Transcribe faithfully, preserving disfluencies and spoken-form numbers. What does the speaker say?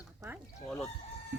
ไป พอรถ